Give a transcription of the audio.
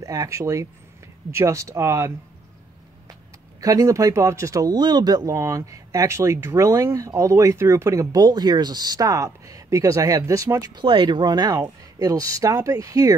Actually, just cutting the pipe off just a little bit long, actually drilling all the way through, putting a bolt here as a stop, because I have this much play to run out. It'll stop it here.